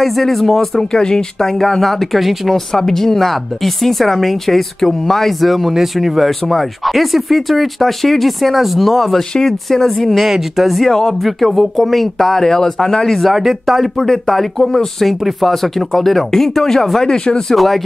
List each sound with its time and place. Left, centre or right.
0.0 s a woman's voice: centre; by 1.2 s left
1.4 s a woman's voice: centre
2.5 s a woman's voice: centre
10.2 s speech: centre
10.9 s a woman's voice: centre
11.2 s speech: centre
12.4 s a woman's voice: centre
13.2 s speech: centre
13.9 s a woman's voice: centre